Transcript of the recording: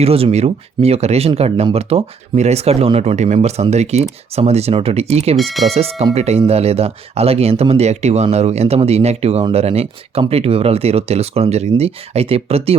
ఈరోజు మీరు మీ యొక్క రేషన్ కార్డ్ నెంబర్తో మీ రైస్ కార్డులో ఉన్నటువంటి మెంబర్స్ అందరికీ సంబంధించినటువంటి eKYC process complete అయిందా లేదా, అలాగే ఎంతమంది యాక్టివ్గా ఉన్నారు, ఎంతమంది ఇన్యాక్టివ్గా ఉన్నారని కంప్లీట్ వివరాలతో ఈరోజు తెలుసుకోవడం జరిగింది. అయితే ప్రతి